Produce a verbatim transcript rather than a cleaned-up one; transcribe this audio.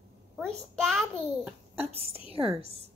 Where's Daddy? Upstairs.